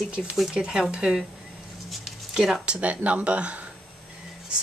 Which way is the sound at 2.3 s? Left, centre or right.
Centre.